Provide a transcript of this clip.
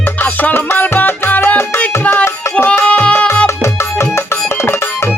আসল মাল বাজারে বিক্রয় কম।